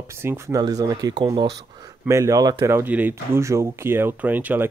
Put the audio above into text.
5, finalizando aqui com o nosso melhor lateral direito do jogo, que é o Trent.